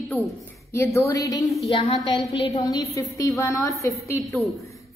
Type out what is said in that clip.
ये दो रीडिंग यहाँ कैलकुलेट होंगी, 51 और 52।